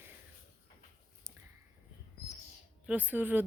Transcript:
প্রচুর।